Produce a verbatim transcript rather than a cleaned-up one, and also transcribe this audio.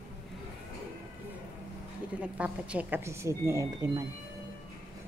Dito nagpapa-check up si Sydney every month.